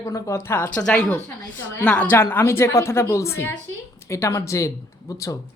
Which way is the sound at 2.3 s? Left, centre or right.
Left.